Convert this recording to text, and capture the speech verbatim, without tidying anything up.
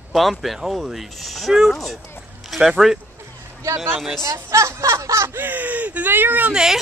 Bumping. Holy shoot. Beffrey? Yeah, on this. Is that your real name?